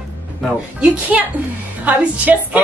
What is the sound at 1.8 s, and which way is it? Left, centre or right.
Speech, right.